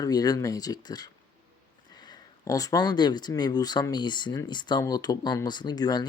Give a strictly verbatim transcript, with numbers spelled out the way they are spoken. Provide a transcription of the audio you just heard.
Verilmeyecektir. Osmanlı Devleti Mebusan Meclisi'nin İstanbul'da toplanmasını güvenlik.